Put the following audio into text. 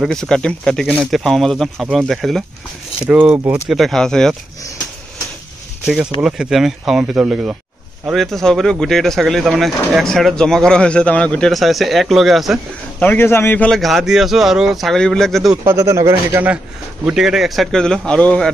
আৰু কিছু কাটিম, কাটি কেনে এতিয়া ফাৰ্মৰ মাজত যাম, আপোনালোক দেখাই দিলোঁ। এইটো বহুতকেইটা ঘাঁহ আছে ইয়াত। ঠিক আছে, ব'লক এতিয়া আমি ফাৰ্মৰ ভিতৰলৈকে যাওঁ। আৰু ইয়াতে চাব পাৰিব গোটেইকেইটা ছাগলী তাৰমানে এক চাইডত জমা কৰা হৈছে, তাৰমানে গোটেইকেইটা চাই আছে একলগে আছে। তাৰমানে কি হৈছে, আমি ইফালে ঘাঁহ দি আছোঁ আৰু ছাগলীবিলাক যাতে উৎপাত যাতে নকৰে সেইকাৰণে গোটেইকেইটা এক চাইড কৰি দিলোঁ। আৰু।